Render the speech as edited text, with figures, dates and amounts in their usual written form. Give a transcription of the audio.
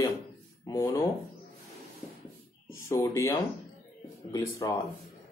Mono sodium glycerol.